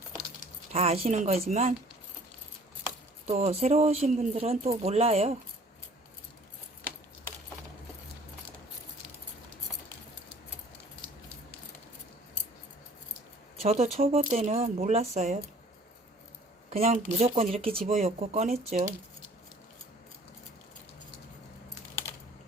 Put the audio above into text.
다 아시는 거지만 또 새로 오신 분들은 또 몰라요. 저도 초보 때는 몰랐어요. 그냥 무조건 이렇게 집어넣고 꺼냈죠.